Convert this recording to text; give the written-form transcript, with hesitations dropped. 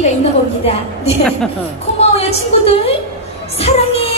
있나 봅니다. 네. 고마워요, 친구들. 사랑해.